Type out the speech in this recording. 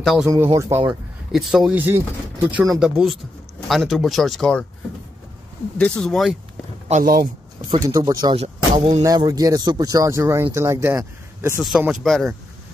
Thousand wheel horsepower. It's so easy to turn up the boost on a turbocharged car. This is why I love freaking turbocharger. I will never get a supercharger or anything like that. This is so much better.